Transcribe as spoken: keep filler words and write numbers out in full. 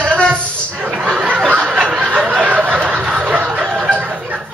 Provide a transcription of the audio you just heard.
Veremez.